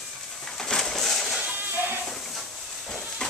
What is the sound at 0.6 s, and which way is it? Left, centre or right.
Pigeon, centre.